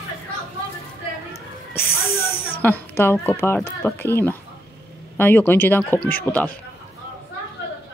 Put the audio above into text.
Hah, dal kopardık bak, iyi mi? Ha, yok, önceden kopmuş bu dal.